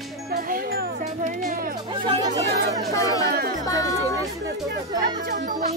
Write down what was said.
小朋友，小朋友，小朋友。